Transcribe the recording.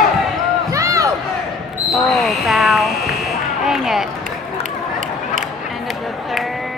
Oh, foul. Dang it. End of the third.